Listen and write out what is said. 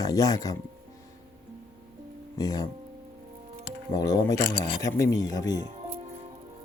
หายากครับ นี่ครับ บอกเลยว่าไม่ต้องหาแทบไม่มีครับพี่